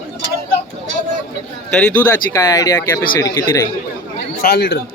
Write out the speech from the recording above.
तरी दुधाची काय आयडिया, कॅपॅसिटी किती राहील? 6 लिटर.